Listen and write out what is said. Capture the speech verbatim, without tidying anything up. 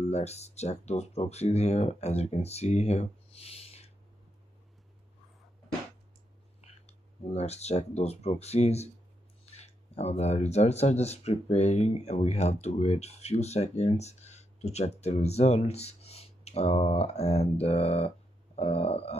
Let's check those proxies here. As you can see here, let's check those proxies. Now the results are just preparing, and we have to wait a few seconds to check the results. Uh, and uh, uh,